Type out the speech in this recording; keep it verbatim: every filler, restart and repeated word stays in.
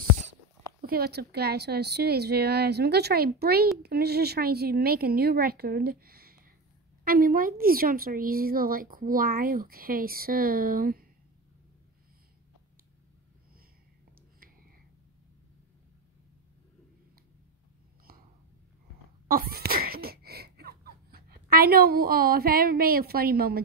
Okay, what's up, guys? So in today's video, guys, I'm gonna try a break. I'm just trying to make a new record. I mean, why these jumps are easy though? Like, why? Okay, so... Oh, frick. I know, oh, if I ever made a funny moment.